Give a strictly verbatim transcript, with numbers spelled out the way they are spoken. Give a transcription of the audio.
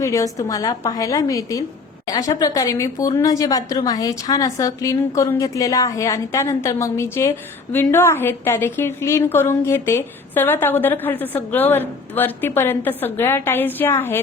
Videos तुम्हाला पाहायला मिळतील. अशा प्रकारे मी पूर्ण जे बाथरूम आहे छान असं क्लीन करून घेतलेलं आहे आणि त्यानंतर मग मी जे विंडो आहेत त्या देखील क्लीन करून घेते. सर्वात अगोदर खालचं सगळं वर वरतीपर्यंत सगळ्या टाईल्स ज्या आहेत.